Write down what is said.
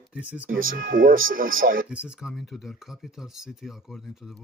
This is worse than This is coming to their capital city according to the.